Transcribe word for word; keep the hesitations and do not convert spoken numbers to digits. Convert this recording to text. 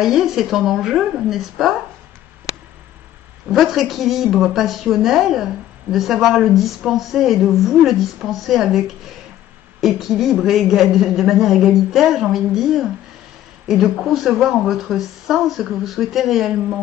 C'est un enjeu, n'est-ce pas? Votre équilibre passionnel, de savoir le dispenser et de vous le dispenser avec équilibre et de manière égalitaire, j'ai envie de dire, et de concevoir en votre sein ce que vous souhaitez réellement.